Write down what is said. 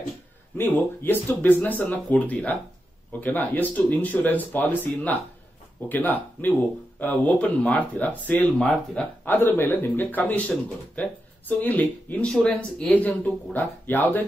ನೀವು ಎಷ್ಟು ಬಿಸ್ನೆಸ್ ಅನ್ನ ಕೊಡ್ತೀರಾ, ಓಕೆನಾ, ಎಷ್ಟು ಇನ್ಶೂರೆನ್ಸ್ ಪಾಲಿಸಿಯನ್ನ, ಓಕೆನಾ, ನೀವು ಓಪನ್ ಮಾಡ್ತೀರಾ, ಸೇಲ್ ಮಾಡ್ತೀರಾ, ಅದರ ಮೇಲೆ ನಿಮ್ಗೆ ಕಮಿಷನ್ ಬರುತ್ತೆ. ಸೊ ಇಲ್ಲಿ ಇನ್ಶೂರೆನ್ಸ್ ಏಜೆಂಟು ಕೂಡ ಯಾವುದೇ.